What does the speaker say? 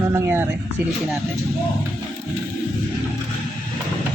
Ano nangyari? Silipin natin.